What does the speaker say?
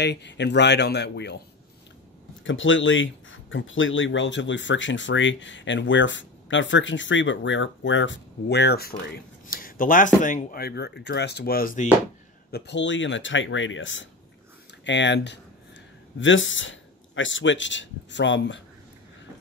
And ride on that wheel. Completely, relatively friction-free and wear, not friction-free, but wear free. The last thing I addressed was the pulley and the tight radius. And this, I switched from